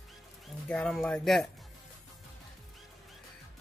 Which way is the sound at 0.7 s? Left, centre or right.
Centre.